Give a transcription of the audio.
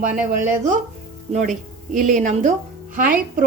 ಒಳ್ಳೆಯದು. ನೋಡಿ, ಇಲ್ಲಿ ನಮ್ಮದು ಹೈ.